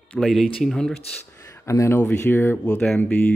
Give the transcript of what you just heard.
late 1800s. And then over here will then be